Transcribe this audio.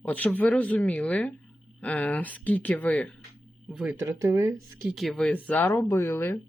От щоб ви розуміли, скільки ви витратили, скільки ви заробили.